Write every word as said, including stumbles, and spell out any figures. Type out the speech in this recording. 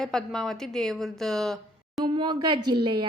ಪದ್ಮಾವತಿ ದೇವ್ರದ್ದು. ಶಿವಮೊಗ್ಗ ಜಿಲ್ಲೆಯ.